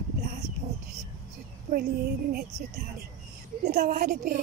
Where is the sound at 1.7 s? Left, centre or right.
Right.